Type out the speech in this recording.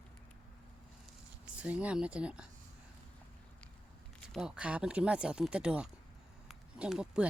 สวยงามนะจ๊ะเนาะ สิบ่เอาขามันขึ้นมา สิเอาตั้งแต่ดอก จั่งบ่เปื้อน